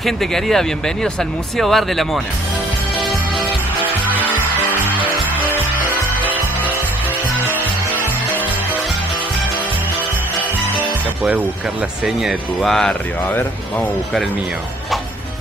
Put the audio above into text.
Gente querida, bienvenidos al Museo Bar de la Mona. Acá podés buscar la seña de tu barrio. A ver, vamos a buscar el mío.